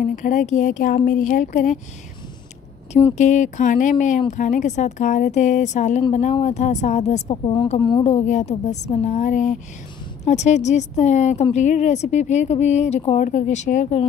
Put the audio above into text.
मैंने खड़ा किया है कि आप मेरी हेल्प करें, क्योंकि खाने में हम खाने के साथ खा रहे थे, सालन बना हुआ था साथ, बस पकौड़ों का मूड हो गया तो बस बना रहे हैं। अच्छा, जिस कंप्लीट रेसिपी फिर कभी रिकॉर्ड करके शेयर करूँ।